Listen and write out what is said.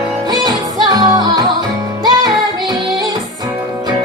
It's all there is.